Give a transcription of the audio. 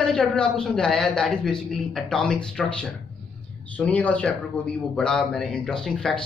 मैंने चैप्टर आपको समझाया है, that is basically atomic structure. सुनिएगा उस चैप्टर को भी, वो बड़ा मैंने इंटरेस्टिंग फैक्ट्स।